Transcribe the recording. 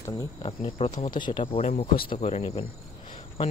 আপনি প্রথমত সেটা পড়ে মুখস্থ করে নেবেন।